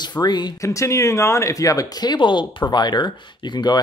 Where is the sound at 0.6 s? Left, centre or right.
Left.